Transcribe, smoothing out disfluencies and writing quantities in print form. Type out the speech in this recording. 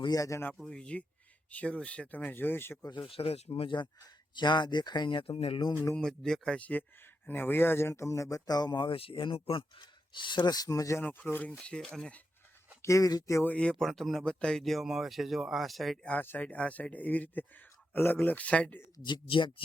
વૈયાજણ આપણું હજી શરૂ છે. તમે જોઈ શકો છો, સરસ મજા જ્યાં દેખાય ત્યાં તમને લૂમ લૂમ જ દેખાય છે. અને વૈયાજણ તમને બતાવવામાં આવે છે, એનું પણ સરસ મજાનું ફ્લોરિંગ છે અને કેવી રીતે હોય એ પણ તમને બતાવી દેવામાં આવે છે. જો આ સાઈડ, આ સાઈડ, આ સાઈડ, એવી રીતે અલગ અલગ સાઈડ જીગજેગ.